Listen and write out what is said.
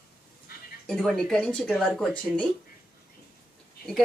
ఇదిగోండి, ఇక్కడ నుంచి ఇక్కడ వరకు వచ్చింది. ఇక్కడ.